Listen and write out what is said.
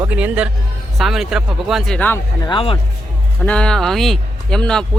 બગીની અંદર સામેની તરફ ભગવાન શ્રી રામ અને રાવણ અને અહીં એમના.